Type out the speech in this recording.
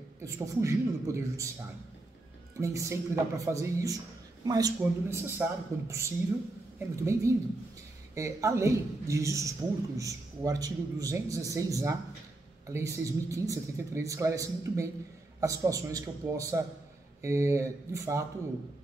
Eu estou fugindo do Poder Judiciário. Nem sempre dá para fazer isso, mas quando necessário, quando possível, é muito bem-vindo. A Lei de Registros Públicos, o artigo 216-A, a Lei 6.573, esclarece muito bem as situações que eu possa, de fato,